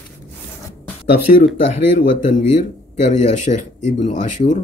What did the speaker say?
Tafsir Tahrir wa Tanwir karya Syekh Ibnu Ashur.